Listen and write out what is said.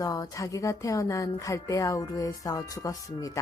자기가 태어난 갈대아 우르에서 죽었습니다.